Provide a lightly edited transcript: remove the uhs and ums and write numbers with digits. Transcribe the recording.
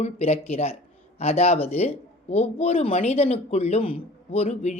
பிறக்கிறார். அதாவது ஒவ்வொரு மனிதனுக்குள்ளும் ஒரு விழி.